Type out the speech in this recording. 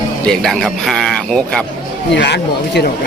เลขดังครับ 56 ครับ นี่หลานบอกไม่ใช่ดอก